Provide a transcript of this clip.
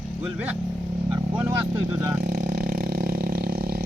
गुलब्या, अरे फोन वाजतोय तुझा.